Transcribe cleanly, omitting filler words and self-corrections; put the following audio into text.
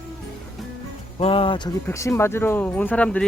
와, 저기 백신 맞으러 온 사람들이.